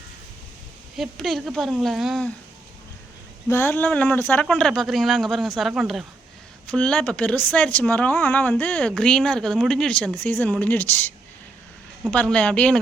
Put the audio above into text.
எப்படி இருக்குது பாருங்களேன், வேறு லெவல். நம்மளோட சரக்கொன்றை பார்க்குறீங்களா? அங்கே பாருங்கள், சரக்கொன்றை ஃபுல்லாக இப்போ பெருசாகிடுச்சு மரம். ஆனால் வந்து க்ரீனாக இருக்குது. அது முடிஞ்சிடுச்சு, அந்த சீசன் முடிஞ்சிடுச்சு. இங்கே பாருங்களேன், அப்படியே எனக்கு.